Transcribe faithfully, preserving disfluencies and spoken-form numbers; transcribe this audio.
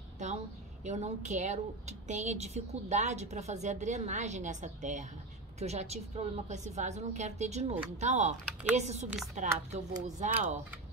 Então, eu não quero que tenha dificuldade para fazer a drenagem nessa terra, porque eu já tive problema com esse vaso, eu não quero ter de novo. Então, ó, esse substrato que eu vou usar, ó,